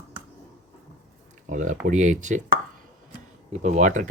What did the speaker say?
அவ்வளோதான், பொடியாயிடுச்சு. இப்போ வாட்டர்.